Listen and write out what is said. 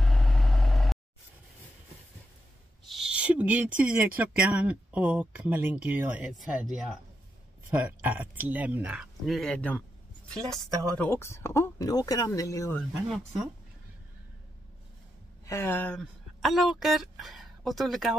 Tjugo i tio klockan och Malinki och jag är färdiga för att lämna. Nu är de flesta har åkt. Oh, nu åker Anneli och Urban också. Alla åker åt olika